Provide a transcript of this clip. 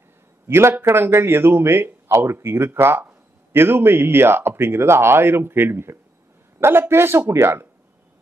இலக்கணங்கள் எதுவுமே அவருக்கு இருக்கா, எதுவுமே இல்லையா அப்படிங்கிறது ஆயிரம் கேள்விகள். நல்லா பேசக்கூடிய ஆள்.